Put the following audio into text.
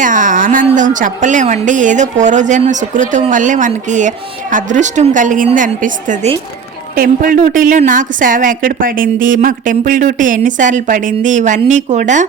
ఆ ఆనందం చెప్పలేమండి. ఏదో పూర్వజన్మ సుకృతం వల్లే మనకి అదృష్టం కలిగింది అనిపిస్తుంది. టెంపుల్ డ్యూటీలో నాకు సేవ ఎక్కడ పడింది, మాకు టెంపుల్ డ్యూటీ ఎన్నిసార్లు పడింది, ఇవన్నీ కూడా.